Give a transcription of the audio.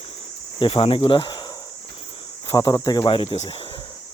এই পানিগুলা পাথরের থেকে বাইর হইতেছে।